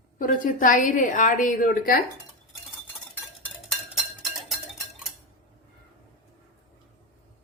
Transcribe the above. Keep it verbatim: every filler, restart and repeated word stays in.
കുറച്ച് തൈര് ആഡ് ചെയ്ത് കൊടുക്കാം.